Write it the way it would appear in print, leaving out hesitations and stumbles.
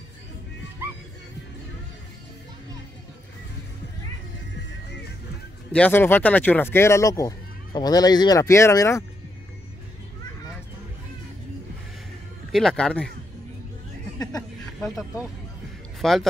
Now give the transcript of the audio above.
Ya solo falta la churrasquera, loco. Para ponerla ahí encima de la piedra, mira. Y la carne. Falta todo. Falta.